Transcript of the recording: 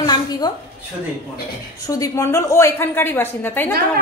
নাম কি গো? সুদীপ মণ্ডল। সুদীপ মণ্ডল। ও এখানকারই বাসিন্দা, তাই না? তোমার?